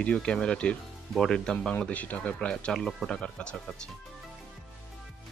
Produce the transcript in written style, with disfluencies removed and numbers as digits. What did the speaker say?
Video ক্যামেরাটির বডির দাম বাংলাদেশি টাকায় প্রায় 4 লক্ষ টাকার কাছাকাছি।